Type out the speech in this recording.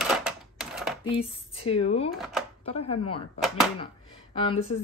These two, I thought I had more, but maybe not. This is